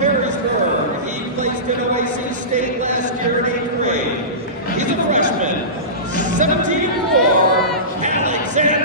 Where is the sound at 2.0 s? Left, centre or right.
Right.